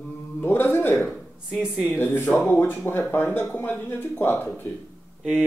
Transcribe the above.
No Brasileiro. Sim. Ele joga o último Re-Pa ainda com uma linha de 4 aqui.